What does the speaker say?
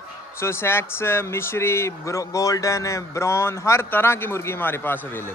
So sex, मिश्री, golden, brown, हर तरह की मुर्गी हमारे पास अवेलेबल।